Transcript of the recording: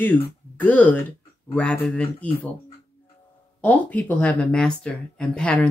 Do good rather than evil. All people have a master and pattern.